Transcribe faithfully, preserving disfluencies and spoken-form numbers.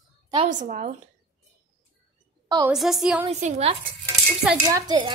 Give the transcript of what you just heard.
That was loud. Oh, is this the only thing left? Oops, I dropped it.